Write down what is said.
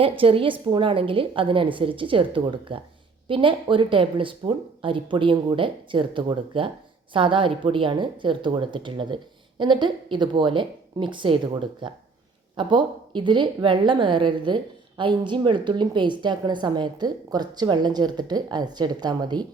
ചെറിയ സ്പൂണാണെങ്കിൽ അതിനനുസരിച്ച് ചേർത്ത് കൊടുക്കുക. പിന്നെ 1 ടേബിൾ സ്പൂൺ അരിപ്പൊടിയും കൂടെ ചേർത്ത് കൊടുക്കുക. സാധാ അരിപ്പൊടിയാണ് ചേർത്ത് കൊടുത്തിട്ടുള്ളത്. എന്നിട്ട് ഇതുപോലെ മിക്സ് ചെയ്ത് കൊടുക്കുക. അപ്പോൾ ഇതിൽ വെള്ളമേറരുത്. ആ ഇഞ്ചിയും വെളുത്തുള്ളിയും പേസ്റ്റാക്കുന്ന സമയത്ത് കുറച്ച് വെള്ളം ചേർത്തിട്ട് അരച്ചെടുത്താൽ മതി.